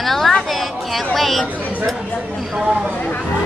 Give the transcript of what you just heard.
Love it. Can't wait.